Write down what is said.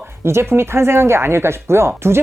이 제품이 탄생한 게 아닐까 싶고요. 두